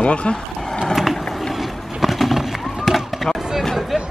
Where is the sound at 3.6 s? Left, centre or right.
Centre.